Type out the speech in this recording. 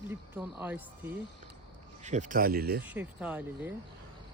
Lipton Ice Tea. Şeftalili. Şeftalili.